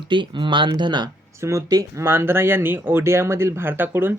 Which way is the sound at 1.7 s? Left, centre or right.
Right.